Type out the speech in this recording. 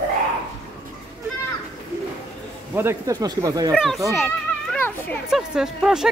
Władek, ty też masz chyba zająca, co? Proszę, proszę. Co chcesz? Proszę.